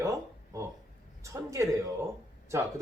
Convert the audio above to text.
1000개래요. 자, 그